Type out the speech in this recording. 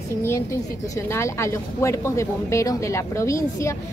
Institucional a los cuerpos de bomberos de la provincia.